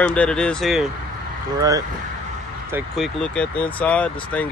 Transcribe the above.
That it is here. All right. Take a quick look at the inside. This thing